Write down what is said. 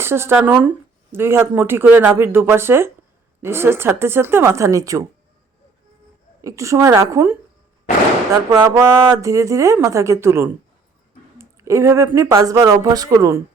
নিঃশ্বাস টানুন, দুই হাত মুঠি করে নাভির দুপাশে, নিঃশ্বাস ছাড়তে ছাড়তে মাথা নিচু। একটু সময় রাখুন, তারপর আবার ধীরে ধীরে মাথাকে তুলুন। এইভাবে আপনি 5 বার অভ্যাস করুন।